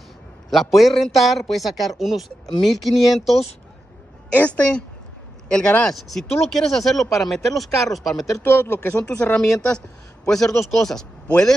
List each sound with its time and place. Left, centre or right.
0.5 s a man's voice: centre
4.3 s a woman's voice: left; by 8.4 s centre
8.5 s speech: left
8.9 s a man's voice: centre